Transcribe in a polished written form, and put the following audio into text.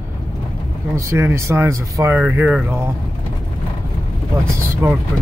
Don't see any signs of fire here at all. Lots of smoke, but